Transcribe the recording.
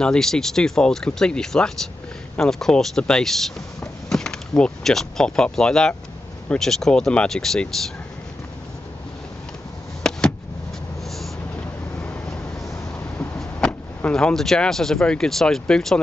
Now these seats do fold completely flat, and of course the base will just pop up like that, which is called the Magic Seats. And the Honda Jazz has a very good sized boot on.